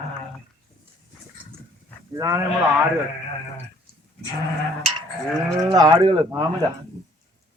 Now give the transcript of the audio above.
ഇതാണ് നമ്മുടെ ആടുകൾ. എല്ലാ ആടുകൾ ഫാമിലാ.